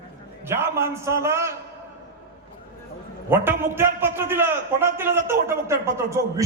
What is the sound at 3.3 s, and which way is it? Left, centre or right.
A man's voice, centre.